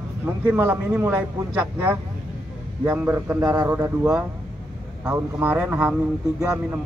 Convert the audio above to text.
Mungkin malam ini mulai puncaknya yang berkendara roda 2. Tahun kemarin H-3, H-4.